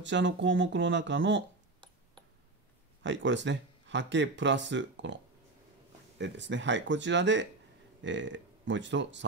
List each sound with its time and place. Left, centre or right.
0.0 s speech: right
3.0 s speech: right